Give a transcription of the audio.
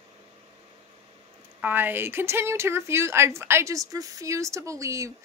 I continue to refuse, I just refuse to believe.